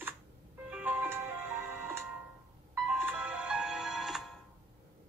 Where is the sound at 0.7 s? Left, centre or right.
Centre.